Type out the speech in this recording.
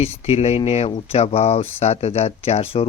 થી લઈને ઊંચા ભાવ 7400.